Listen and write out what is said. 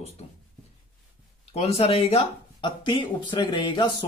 दोस्तों। कौन सा रहेगा? अति उपसर्ग रहेगा।